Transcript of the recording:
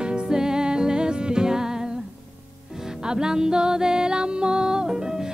Celestial, hablando del amor.